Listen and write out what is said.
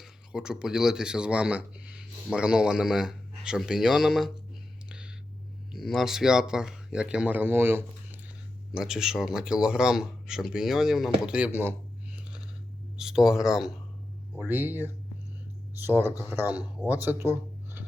Хочу поділитися з вами маринованими шампіньйонами на свята, як я мариную. Значить, що на кілограм шампіньйонів нам потрібно 100 грам олії, 40 грам оцету.